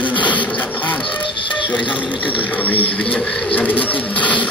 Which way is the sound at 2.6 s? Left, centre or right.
Left.